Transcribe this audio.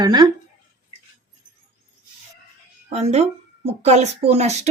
ಒಂದು 3/4 ಸ್ಪೂನಷ್ಟು.